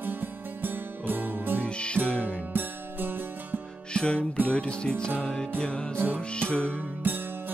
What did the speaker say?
Oh, wie schön, schön blöd ist die Zeit, ja so schön.